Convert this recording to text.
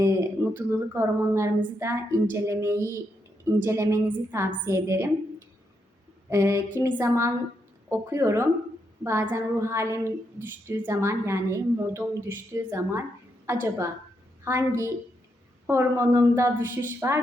Mutluluk hormonlarımızı da incelemenizi tavsiye ederim. Kimi zaman okuyorum. Bazen ruh halim düştüğü zaman, yani modum düştüğü zaman acaba hangi hormonumda düşüş var?